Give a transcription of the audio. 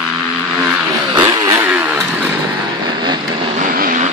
(no speech)